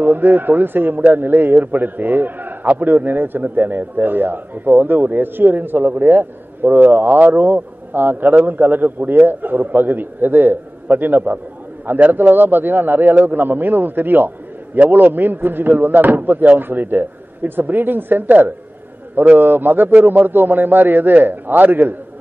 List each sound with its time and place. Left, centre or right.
0.0 s a man's voice: right